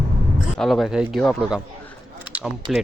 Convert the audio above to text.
ચાલો ભાઈ, થઈ ગયું આપણું કામ કમ્પ્લીટ.